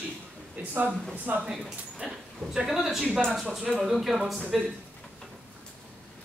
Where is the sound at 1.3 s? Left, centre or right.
Right.